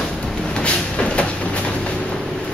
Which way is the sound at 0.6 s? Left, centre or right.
Left.